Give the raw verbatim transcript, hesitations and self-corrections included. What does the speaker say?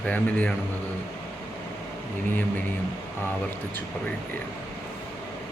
ഫാമിലിയാണെന്നത് ഇനിയും ഇനിയും ആവർത്തിച്ച് പറയുകയാണ്.